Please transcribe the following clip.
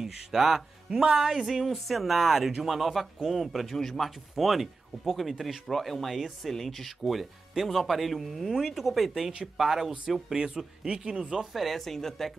Tá? Mas em um cenário de uma nova compra de um smartphone, o Poco M3 Pro é uma excelente escolha. Temos um aparelho muito competente para o seu preço e que nos oferece ainda tecnologia.